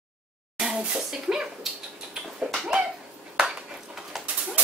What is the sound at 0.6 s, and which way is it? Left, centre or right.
Speech, centre.